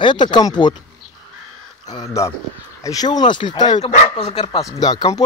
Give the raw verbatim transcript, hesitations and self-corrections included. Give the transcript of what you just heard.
Это компот. А, да. А еще у нас летают... А это компот по-закарпатски. Да, компот.